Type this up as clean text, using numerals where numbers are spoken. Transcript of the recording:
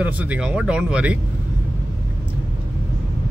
तरफ से दिखाऊंगा, don't worry.